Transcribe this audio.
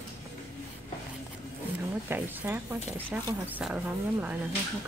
Mình không có chạy sát quá, chạy sát quá họ sợ, họ không dám lại nè ha.